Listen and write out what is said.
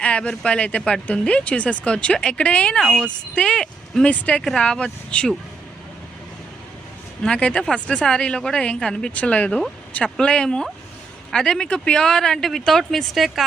50 రూపాయలు అయితే పడుతుంది. చూసేసుకోవచ్చు. ఎక్కడైనా వస్తే మిస్టేక్ రావచ్చు. నాకైతే ఫస్ట్ సారీలో కూడా ఏం కనిపించలేదు, చెప్పలేము. అదే మీకు ప్యూర్ అంటే వితౌట్ మిస్టేక్.